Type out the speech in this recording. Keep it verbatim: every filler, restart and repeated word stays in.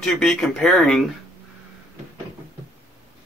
To be comparing.